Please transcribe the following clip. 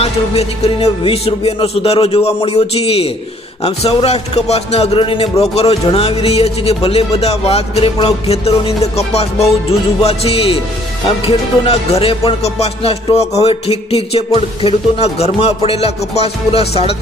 5 રૂપિયાથી કરીને 20 રૂપિયાનો સુધારો જોવા મળ્યો છે. આમ સૌરાષ્ટ્ર કપાસના અગ્રણીને બ્રોકરો જણાવી રહ્યા છે કે ભલે બધા વાત કરે પણ ખેતરોની અંદર કપાસ બહુ જૂજ ઊભા છે. આમ ખેડૂતોના ઘરે પણ કપાસના સ્ટોક હવે ઠીક ઠીક છે, પણ ખેડૂતોના ઘરમાં પડેલા કપાસ પૂરા સાડા